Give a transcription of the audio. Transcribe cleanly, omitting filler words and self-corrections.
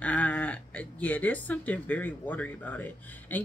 Yeah, there's something very watery about it. And